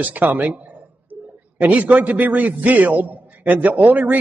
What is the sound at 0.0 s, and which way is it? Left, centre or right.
Speech, right.